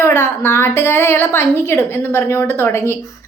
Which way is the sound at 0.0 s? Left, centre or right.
Left.